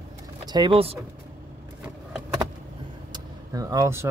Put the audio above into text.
Tables. And also